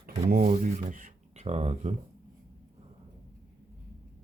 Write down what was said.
Tomori Rascato.